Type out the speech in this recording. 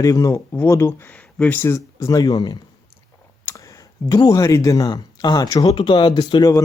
Рівну воду, ви всі знайомі. Друга рідина. Ага, чого тут дистильована?